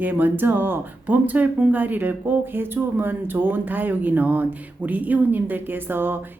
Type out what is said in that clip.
예, 먼저 봄철 분갈이를 꼭 해주면 좋은 다육이는 우리 이웃님들께서